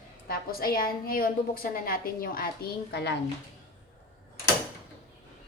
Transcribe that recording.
Tapos ayan, ngayon bubuksan na natin yung ating kalan.